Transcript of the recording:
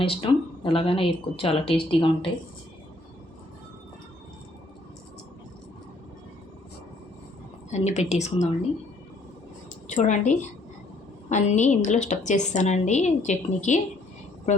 ఇష్టం, ఎలాగైనా ఎక్కువ చాలా టేస్టీగా ఉంటాయి. అన్నీ పెట్టేసుకుందామండి. చూడండి, అన్నీ ఇందులో స్టఫ్ చేస్తానండి చట్నీకి. ఇప్పుడు.